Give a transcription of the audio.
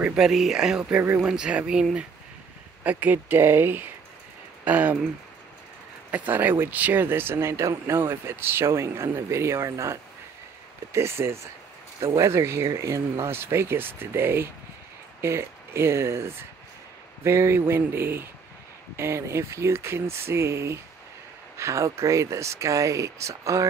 Everybody, I hope everyone's having a good day. I thought I would share this, and I don't know if it's showing on the video or not, but this is the weather here in Las Vegas today. It is very windy, and if you can see how gray the skies are.